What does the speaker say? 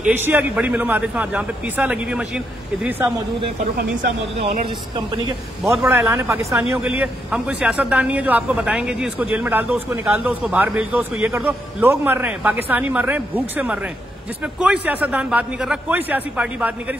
Asia की बड़ी मिलों में आते हैं जहाँ पे पीसा लगी हुई मशीन। इदरीस साहब मौजूद हैं, फर्रुख अमीन साहब मौजूद हैं, ऑनर इस कंपनी के। बहुत बड़ा ऐलान है पाकिस्तानियों के लिए। हम कोई सियासतदान नहीं है जो आपको बताएंगे जी इसको जेल में डाल दो, उसको निकाल दो, उसको बाहर भेज दो, उसको ये कर दो। लोग मर रहे हैं, पाकिस्तानी मर रहे हैं, भूख से मर रहे हैं, जिसमें कोई सियासतदान बात नहीं कर रहा, कोई सियासी पार्टी बात नहीं कर रही।